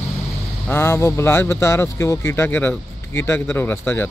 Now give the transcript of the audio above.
हाँ वो बलाज बता रहा उसके वो कीटा की तरफ रास्ता जाता।